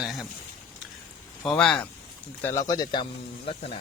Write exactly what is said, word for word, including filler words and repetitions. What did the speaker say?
นะครับ เพราะว่าแต่เราก็จะจำลักษณะ